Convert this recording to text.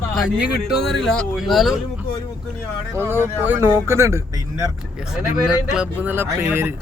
കഞ്ഞി കിട്ടുമെന്നറിയില്ല, എന്നാലും ഒന്ന് പോയി നോക്കുന്നുണ്ട്. ഡിന്നർ ക്ലബ് എന്നുള്ള പേര്.